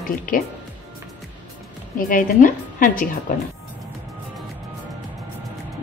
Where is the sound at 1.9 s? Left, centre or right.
Left.